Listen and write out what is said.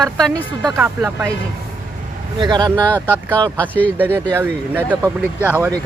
करताना सुद्धा कापला पाहिजे. गुन्हेगारांना तात्काळ फाशी देण्यात यावी, नाही तर पब्लिकच्या हवाले.